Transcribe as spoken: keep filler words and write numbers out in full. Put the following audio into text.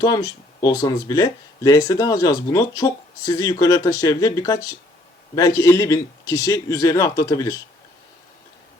Almış olsanız bile L S'den alacağınız bu not çok sizi yukarılara taşıyabilir. Birkaç, belki elli bin kişi üzerine atlatabilir.